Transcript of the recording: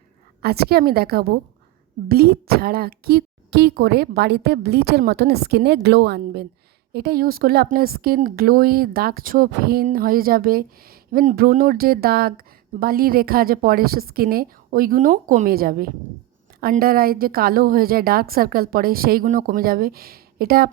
আজকে আমি দেখাবো ব্লিচ ছাড়া কি কি করে বাড়িতে ব্লিচের মতন স্কিনে গ্লো আনবেন। এটা ইউজ করলে আপনার স্কিন গ্লোই, দাগ ছোপহীন হয়ে যাবে। ইভেন ব্রণর যে দাগ, বালি রেখা যে পড়ে স্কিনে, ওইগুলোও কমে যাবে। আন্ডার আই যে কালো হয়ে যায়, ডার্ক সার্কেল পড়ে, সেইগুলো কমে যাবে। এটা।